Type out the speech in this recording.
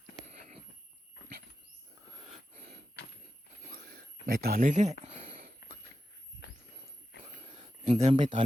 ไปต่อเรื่อยๆ ยังเดินไปต่อ